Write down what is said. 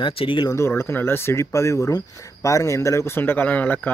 செடிகள் வந்து ஓரளவுக்கு நல்லா செழிப்பாகவே வரும். பாருங்கள் எந்த அளவுக்கு சுண்டைக்காலாம் நல்லா.